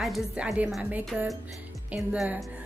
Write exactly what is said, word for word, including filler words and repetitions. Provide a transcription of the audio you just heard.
I just, I did my makeup in the